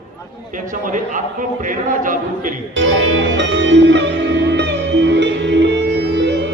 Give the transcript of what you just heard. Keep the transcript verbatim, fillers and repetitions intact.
त्यांच्यामध्ये आत्मप्रेरणा जागृत केली.